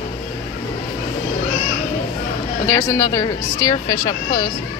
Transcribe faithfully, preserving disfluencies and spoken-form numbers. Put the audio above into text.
Well, there's another steerfish up close.